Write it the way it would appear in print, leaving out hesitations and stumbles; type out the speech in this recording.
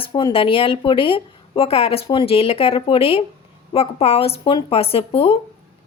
Spoon ధనియాల పొడి, ఒక అర స్పూన్ జీలకర్ర పొడి, ఒక పావు స్పూన్ పసుపు.